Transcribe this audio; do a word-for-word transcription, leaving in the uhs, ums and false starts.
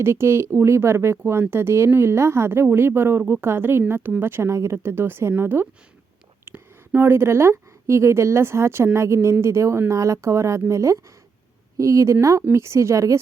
ಇದಕ್ಕೆ ಹುಳಿ ಬರಬೇಕು ಅಂಥದ್ದೇನೂ ಇಲ್ಲ, ಆದರೆ ಹುಳಿ ಬರೋವರೆಗೂ ಕಾದರೆ ಇನ್ನೂ ತುಂಬ ಚೆನ್ನಾಗಿರುತ್ತೆ ದೋಸೆ ಅನ್ನೋದು. ನೋಡಿದ್ರಲ್ಲ, ಈಗ ಇದೆಲ್ಲ ಸಹ ಚೆನ್ನಾಗಿ ನೆಂದಿದೆ ಒಂದು ನಾಲ್ಕು ಅವರ್ ಆದಮೇಲೆ. ಈಗ ಇದನ್ನು ಮಿಕ್ಸಿ ಜಾರ್ಗೆ.